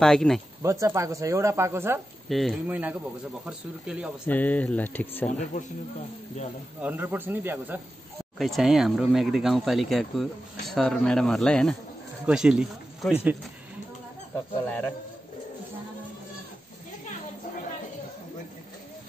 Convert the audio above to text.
पायो कि नै? बच्चा पाएको छ, एउटा पाएको छ। ए 2 महिनाको भएको छ, भर्खर सुरुकेली अवस्था। ए ल ठिक छ। 100% नै दिएको छ। खै चाहिँ हाम्रो म्याग्दी गाउँपालिकाको सर म्याडमहरूलाई हैन कोसेली टक्क लाएर।